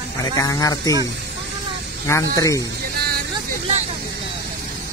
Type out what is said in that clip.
Mereka ngerti ngantri.